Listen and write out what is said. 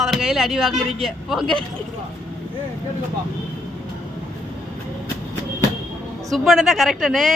அவர் கையில் அடி வாங்குறீங்க போங்க. சுப்பனை தான் கரெக்டானே.